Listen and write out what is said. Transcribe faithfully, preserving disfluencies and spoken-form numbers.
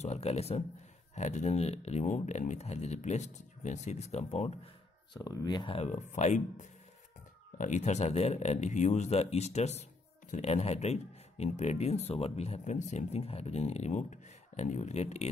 So alkylation, hydrogen removed and methyl replaced. You can see this compound. So we have five uh, ethers are there, and if you use the esters, so anhydride in pyridine, so what will happen? Same thing, hydrogen removed and you will get.